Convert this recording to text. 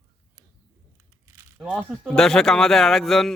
দর্শক, আমাদের আরেকজন।